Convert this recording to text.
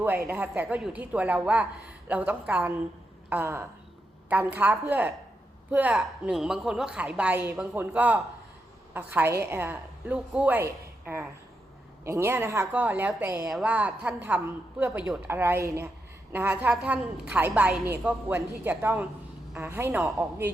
ด้วยนะคะแต่ก็อยู่ที่ตัวเราว่าเราต้องการ การค้าเพื่อหนึ่งบางคนก็ขายใบ บางคนก็ ขาย ลูกกล้วย อย่างเงี้ยนะคะก็แล้วแต่ว่าท่านทำเพื่อประโยชน์อะไรเนี่ยนะคะถ้าท่านขายใบเนี่ยก็ควรที่จะต้องให้หน่อออกเ